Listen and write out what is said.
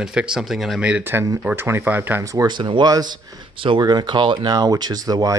And fix something, and I made it 10 or 25 times worse than it was. So we're going to call it now, which is the